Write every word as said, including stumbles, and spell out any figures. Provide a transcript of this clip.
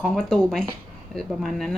ของประตูไหมเออประมาณนั้น